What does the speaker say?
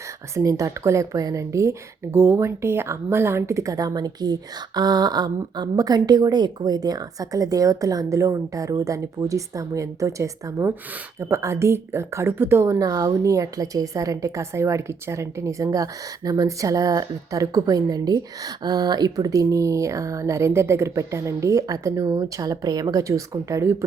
అసలు నేను తట్టుకోలేకపోయానండి. గోవు అంటే అమ్మ లాంటిది కదా మనకి. అమ్మ కంటే కూడా ఎక్కువ ఇది. సకల దేవతలు అందులో ఉంటారు. దాన్ని పూజిస్తాము, ఎంతో చేస్తాము. అది కడుపుతో ఉన్న ఆవుని అట్లా చేశారంటే, కసాయి వాడికి ఇచ్చారంటే నిజంగా నా మనసు చాలా తరుక్కుపోయిందండి. ఇప్పుడు దీన్ని నరేందర్ దగ్గర పెట్టానండి. అతను చాలా ప్రేమగా చూసుకుంటాడు. ఇప్పుడు.